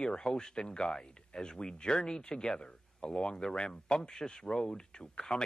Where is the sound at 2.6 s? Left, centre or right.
Left.